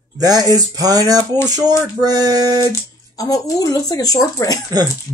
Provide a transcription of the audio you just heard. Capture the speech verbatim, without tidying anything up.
That is pineapple shortbread. I'm like, ooh, it looks like a shortbread.